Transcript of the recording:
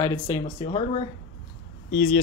Provided stainless steel hardware. Easiest.